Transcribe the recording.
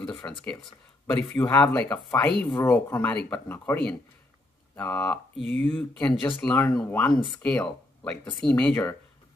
Different scales. But if you have like a 5-row chromatic button accordion, you can just learn one scale, like the C major.